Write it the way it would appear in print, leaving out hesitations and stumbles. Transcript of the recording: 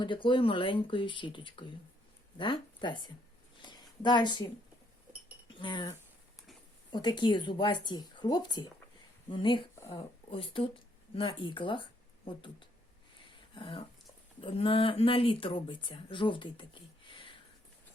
Такою маленькою щіточкою. Да, Тася? Далі. Отакі зубасті хлопці, у них ось тут на іклах, отут, наліт робиться, жовтий такий.